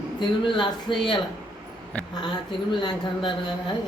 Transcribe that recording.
తిరుమల నర్సయ్యాల, తిరుమల వెంకన్నదారు గారు.